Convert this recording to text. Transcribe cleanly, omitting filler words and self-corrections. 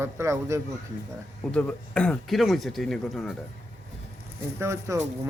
আগরতলা উদয়পুর খিলপাড়া। উদয় কিরম হয়েছে ট্রেনের ঘটনাটা? এটা তো।